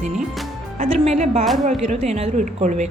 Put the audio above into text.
ಅದ್ರ ಮೇಲೆ ಭಾರವಾಗಿರೋದು ಏನಾದರೂ ಇಟ್ಕೊಳ್ಬೇಕು.